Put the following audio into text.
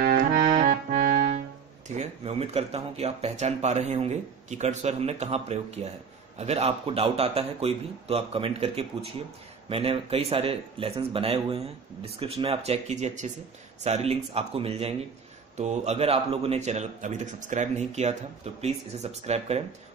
ठीक है, मैं उम्मीद करता हूं कि आप पहचान पा रहे होंगे कि कर्ण स्वर हमने कहाँ प्रयोग किया है। अगर आपको डाउट आता है कोई भी तो आप कमेंट करके पूछिए। मैंने कई सारे लेसन्स बनाए हुए हैं, डिस्क्रिप्शन में आप चेक कीजिए अच्छे से, सारी लिंक्स आपको मिल जाएंगी। तो अगर आप लोगों ने चैनल अभी तक सब्सक्राइब नहीं किया था तो प्लीज़ इसे सब्सक्राइब करें।